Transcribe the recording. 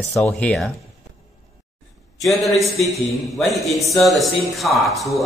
Show here. Generally speaking, when you insert the SIM card to